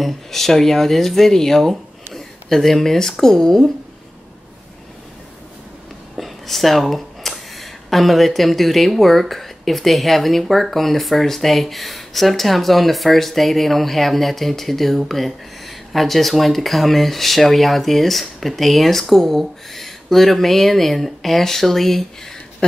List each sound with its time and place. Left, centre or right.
0.0 s speech: centre
6.1 s speech: centre
22.6 s speech: left